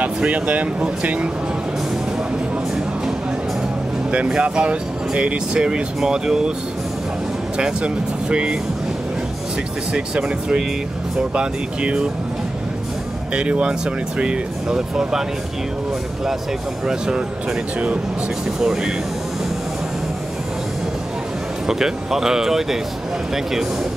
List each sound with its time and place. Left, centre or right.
0.0 s speech: right
4.3 s speech: right
7.5 s speech: centre
9.9 s speech: centre
13.3 s speech: centre
16.8 s speech: centre
18.6 s speech: centre
21.6 s speech: centre